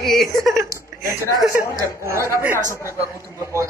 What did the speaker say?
Ya jenenge narasumber kowe, tapi narasumber kowe kudu kowe.